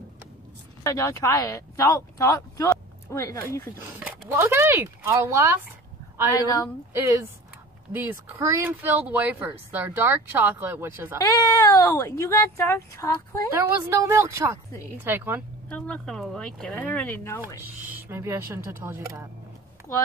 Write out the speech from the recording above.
Don't try it. Don't do it. Wait, no, you can do it. Okay, our last item is these cream-filled wafers. They're dark chocolate, which is a... Ew! You got dark chocolate? There was no milk chocolate. See. Take one. I'm not gonna like it. I already know it. Shh, maybe I shouldn't have told you that.